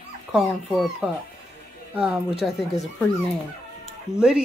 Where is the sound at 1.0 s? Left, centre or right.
Centre.